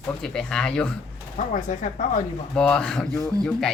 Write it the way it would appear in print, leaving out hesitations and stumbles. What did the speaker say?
ผมสิไปหาอยู่ ป้าอ้อยใส่ครับป้าอ้อยนี่บ่ บ่ อยู่ไกล